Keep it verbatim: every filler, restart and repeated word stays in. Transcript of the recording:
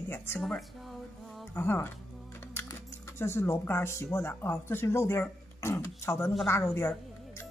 点吃个味儿。然后这是萝卜干洗过的啊，这是肉丁儿，炒的那个腊肉丁儿。